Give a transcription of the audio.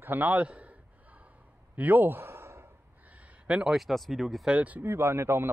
Kanal. Jo, wenn euch das Video gefällt, über eine Daumen